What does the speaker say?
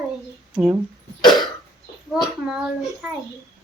એમ. ગોપમાં ઓલું થાય.